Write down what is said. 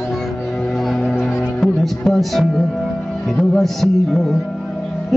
Un espacio quedó vacío.